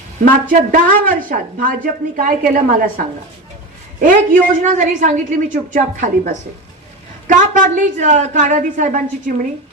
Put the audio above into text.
मागच्या 10 वर्षात भाजपनी काय केलं मला सांगा. एक योजना जरी सांगितली, मी चुपचाप खाली बसेल. का पाडली काडादी साहेबांची चिमणी?